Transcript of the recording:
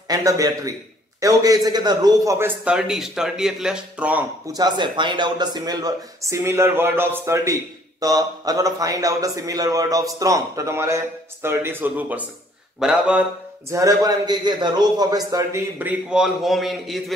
And the battery. એવું કહે છે કે the roof of a sturdy, sturdy એટલે strong. પૂછાશે, "Find out the similar word of sturdy", તો અથવા તો "Find out the similar word of strong", તો તમારે સ્ટર્ડી શોધવું પડશે, બરાબર? જ્યારે પણ એમ કહે કે the roof of a sturdy brick wall home in each.